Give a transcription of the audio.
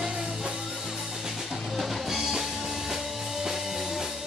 (no speech)